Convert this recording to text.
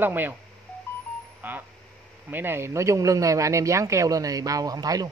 Lông mèo. Đó. Mấy này nói chung lưng này mà anh em dán keo lên này bao không thấy luôn.